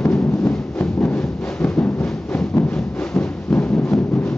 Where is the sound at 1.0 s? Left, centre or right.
Centre.